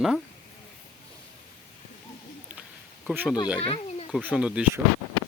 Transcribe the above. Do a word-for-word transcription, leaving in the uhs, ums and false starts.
না? খুব সুন্দর জায়গা, খুব সুন্দর দৃশ্য।